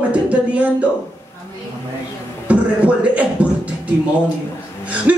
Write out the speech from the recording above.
¿Me está entendiendo? Pero recuerde, es por testimonio. No.